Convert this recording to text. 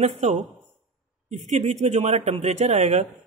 -100, इसके बीच में जो हमारा टेम्परेचर आएगा।